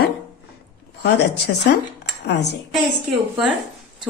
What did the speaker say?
बहुत अच्छा सा आ जाए। इसके ऊपर।